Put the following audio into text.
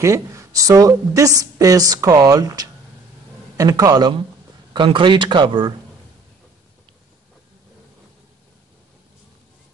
Okay, so this space called in column concrete cover.